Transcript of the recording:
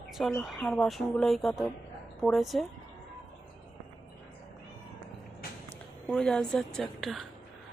চলো, আর বাসনগুলো এই কত পড়েছে, পুরো যাচ্ছে একটা।